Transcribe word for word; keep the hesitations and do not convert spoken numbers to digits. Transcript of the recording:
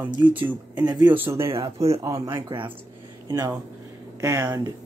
YouTube, and the video so there, I put it on Minecraft, you know, and.